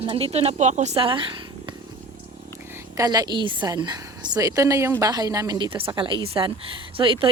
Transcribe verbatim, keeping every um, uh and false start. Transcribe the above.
Nandito na po ako sa Kalaisan. So ito na yung bahay namin dito sa Kalaisan. So ito.